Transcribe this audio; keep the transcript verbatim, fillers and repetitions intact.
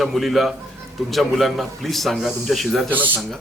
मुलीला, तुमच्या मुलांना प्लीज सांगा, तुमच्या शेजारच्यांना सांगा.